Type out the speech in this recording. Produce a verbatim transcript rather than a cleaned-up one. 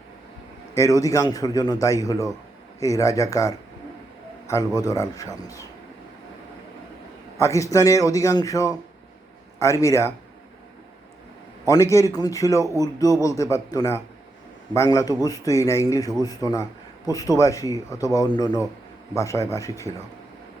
এর অধিকাংশের জন্য দায়ী হলো এই রাজাকার আলবদর আল শামস। পাকিস্তানের অধিকাংশ আর্মিরা অনেকে এরকম ছিল, উর্দুও বলতে পারতো না, বাংলা তো বুঝতোই না, ইংলিশও বুঝতো না, পশতুভাষী অথবা অন্য অন্য ভাষায় ভাষী ছিল।